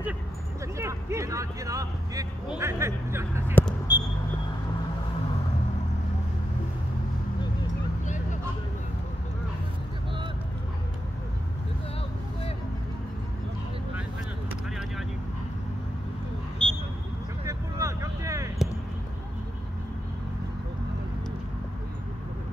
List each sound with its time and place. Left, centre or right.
0.7 s speech: centre
3.5 s basketball bounce: centre
16.6 s a sound: centre
17.5 s vehicle: centre